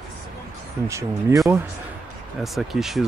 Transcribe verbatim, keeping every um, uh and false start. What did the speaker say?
vinte e um mil. Essa aqui X.